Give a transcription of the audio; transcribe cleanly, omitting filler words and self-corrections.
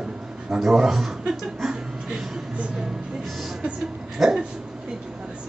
なんで笑う？え？天気の話。